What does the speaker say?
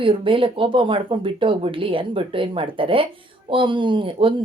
ಇವ್ರ ಮೇಲೆ ಕೋಪ ಮಾಡ್ಕೊಂಡು ಬಿಟ್ಟು ಹೋಗ್ಬಿಡ್ಲಿ ಅಂದ್ಬಿಟ್ಟು ಏನು ಮಾಡ್ತಾರೆ, ಒಂದು.